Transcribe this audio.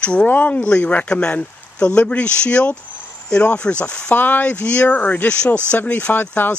Strongly recommend the LibertyShield. It offers a 5-year or additional $75,000.